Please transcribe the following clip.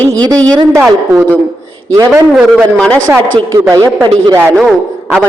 இது இருந்தால் போதும். எவன் ஒருவன் மனசாட்சிக்கு பயப்படுகிறானோ அவன்.